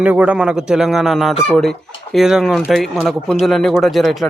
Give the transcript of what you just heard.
అన్నీ కూడా మనకు తెలంగాణ నాటుకోడి ఈ విధంగా ఉంటాయి. మనకు పుంజులన్నీ కూడా జర ఇట్లా.